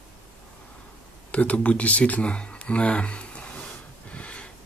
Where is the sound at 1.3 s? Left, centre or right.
Left.